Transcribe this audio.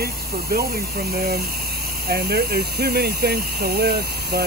For building from them, and there's too many things to list, but.